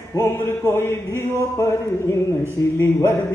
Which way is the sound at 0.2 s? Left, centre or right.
Left.